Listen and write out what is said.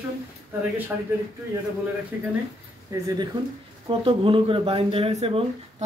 তার আগে শাড়িটার একটু ইয়েটা বলে রাখি এখানে। এই যে দেখুন কত ঘন করে বাইন দেওয়া হয়েছে এবং।